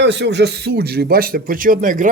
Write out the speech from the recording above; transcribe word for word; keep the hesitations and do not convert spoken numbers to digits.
Ось вже Суджі, бачите, почетна.